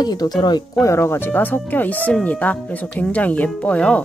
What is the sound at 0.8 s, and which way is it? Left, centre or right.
Speech, left.